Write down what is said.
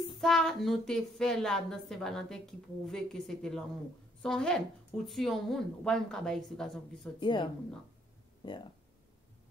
Sa nou te fè la nan Sen Valanten ki pwouve ke se te lanmou? Son hèn. Ou tiye yon moun, ou pa menm ka bay eksplikasyon pou ki sa w tiye moun nan. Yeah.